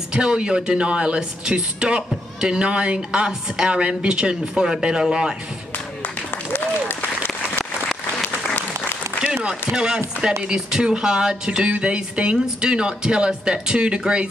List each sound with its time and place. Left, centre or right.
0.1 s speech: centre
6.0 s applause: left
9.2 s speech: centre